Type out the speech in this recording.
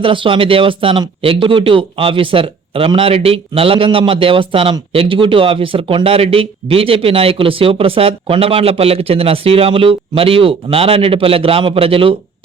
స్వామి దేవస్థానం executive officer Ramanareddy, Nallagangamma దేవస్థానం executive officer Kondareddy, BJP నాయకులు శివప్రసాద్, కొండబాండ్లపల్లెకు చెందిన శ్రీరాములు మరియు నారాయణరెడ్డిపల్లె గ్రామ ప్రజలు